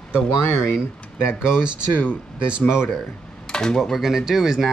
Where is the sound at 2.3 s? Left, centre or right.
Right.